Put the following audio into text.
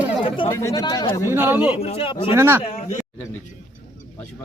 సీనన్నా. పశు.